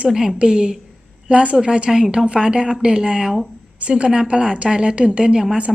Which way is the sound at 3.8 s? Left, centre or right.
Right.